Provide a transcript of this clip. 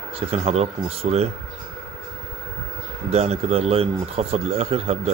شايفين حضراتكم الصورة إيه؟ ده يعني كده ال line متخفض للآخر. هبدأ.